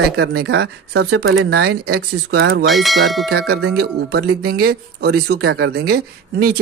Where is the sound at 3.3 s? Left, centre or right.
Right.